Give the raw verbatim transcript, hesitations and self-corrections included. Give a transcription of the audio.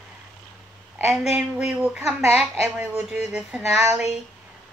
And then we will come back and we will do the finale.